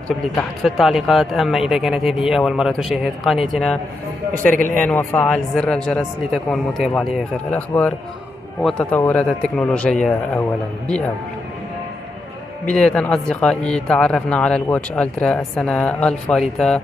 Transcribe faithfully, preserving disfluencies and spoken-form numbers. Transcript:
اكتب لي تحت في التعليقات. أما إذا كانت هذه أول مرة تشاهد قناتنا، اشترك الآن وفعل زر الجرس لتكون متابع لآخر الأخبار والتطورات التكنولوجية أولا بأول. بداية أصدقائي، تعرفنا على ال Watch Ultra السنة الفارطة.